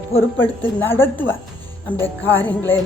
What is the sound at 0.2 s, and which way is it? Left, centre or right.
A woman's voice, centre.